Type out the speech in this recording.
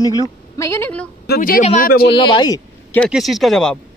निकलूं? मैं क्यों निकलूं? मुझे जवाब पे बोलना भाई, क्या किस चीज का जवाब?